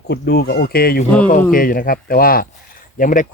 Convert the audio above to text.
ขุดดูก็โอเคอยู่หัวก็โอเคอยู่นะครับ แต่ว่ายังไม่ได้